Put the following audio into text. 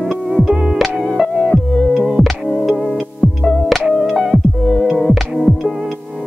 (no speech)